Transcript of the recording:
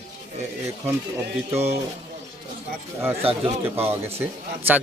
এখন অবধি তো চারজনকে পাওয়া গেছে।